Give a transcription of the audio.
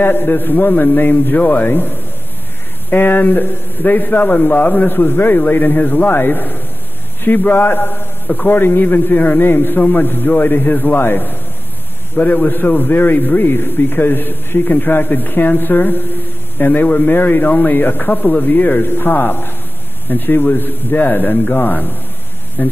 Met this woman named Joy, and they fell in love, and this was very late in his life. She brought, according even to her name, so much joy to his life. But it was so very brief because she contracted cancer, and they were married only a couple of years, tops, and she was dead and gone. And